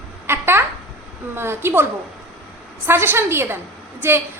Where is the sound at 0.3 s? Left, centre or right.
Right.